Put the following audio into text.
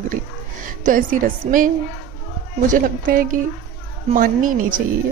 रही। तो ऐसी रस्में मुझे लगता है कि माननी नहीं चाहिए।